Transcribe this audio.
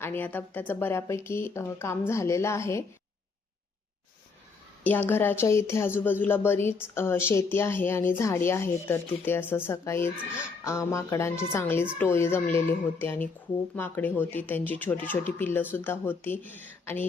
आणि आता त्याचं बऱ्यापैकी काम झालेलं आहे. या घराच्या इथे आजूबाजूला बरीच शेती आहे आणि झाडी आहे. तर तिथे असं सकाळीच माकडांची चांगलीच टोळी जमलेली होती आणि खूप माकडे होती. त्यांची छोटी छोटी पिल्लंसुद्धा होती आणि.